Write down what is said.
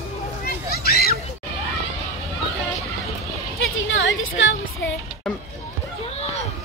Teddy, no, this girl was here.